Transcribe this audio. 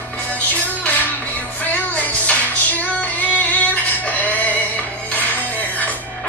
You and me relaxing, chilling.